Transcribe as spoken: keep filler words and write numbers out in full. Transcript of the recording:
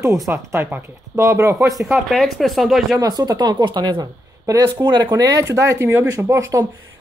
Tu slat taj paket. Dobro, hoćete H P Expressom, dođe odmah sutra, to vam košta, ne znam, pedeset kuna, rekao neću, dajte mi običnom poštom.